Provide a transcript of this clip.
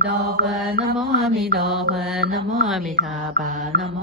陀佛，南无阿弥陀佛，南无阿弥陀佛，南无。